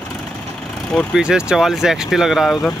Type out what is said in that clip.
और पीछे 44 XT लग रहा है उधर।